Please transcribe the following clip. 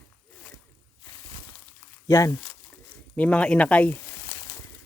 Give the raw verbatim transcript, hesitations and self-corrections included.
Yan. May mga inakay.